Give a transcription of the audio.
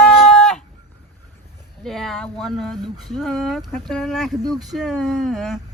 લે આ વન દુઃખ છે, ખતરનાક દુઃખ છે.